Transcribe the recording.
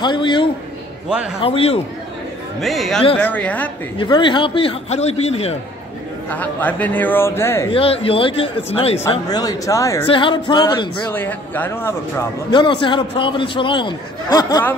How are you? What? How are you? Me? I'm Yes. very happy. You're very happy? How do you like being here? I've been here all day. Yeah, you like it? It's nice, huh? I'm really tired. Say hi to Providence. I don't have a problem. No, say hi to Providence, Rhode Island. Oh,